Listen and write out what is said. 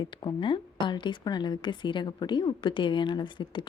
சேர்த்துக்கோங்க. 1/4 டீஸ்பூன் அளவுக்கு சீரகப்பொடி, உப்பு தேவையான அளவு சேர்த்துக்கலாம்.